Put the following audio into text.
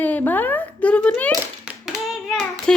Bak Duru bu ne?